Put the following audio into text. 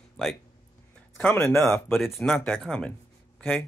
Like, it's common enough, but it's not that common, okay?